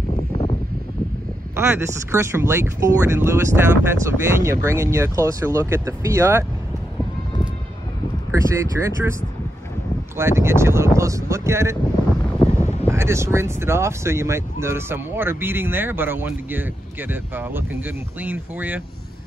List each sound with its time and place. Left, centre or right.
0.1 s a sound: left
1.5 s speech: centre
8.3 s speech: centre
10.1 s speech: centre